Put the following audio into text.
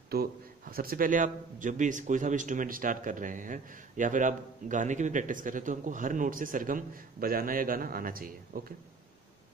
तो सबसे पहले आप जब भी कोई सा भी इंस्ट्रूमेंट स्टार्ट कर रहे हैं या फिर आप गाने की भी प्रैक्टिस कर रहे हैं तो हमको हर नोट से सरगम बजाना या गाना आना चाहिए। ओके।